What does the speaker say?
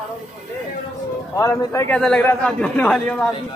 और अमित भाई कैसा लग रहा है शादी होने वाली है आपकी?